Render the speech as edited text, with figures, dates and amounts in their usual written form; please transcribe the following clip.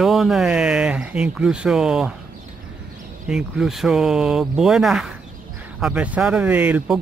Son incluso buenas a pesar del poco.